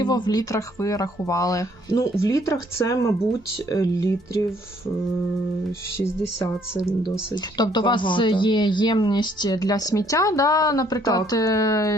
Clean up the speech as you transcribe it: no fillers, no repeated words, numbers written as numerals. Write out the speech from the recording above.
В літрах ви рахували? Ну, в літрах це, мабуть, літрів 60, це досить Тобто у вас багато. є ємність для сміття, да, наприклад,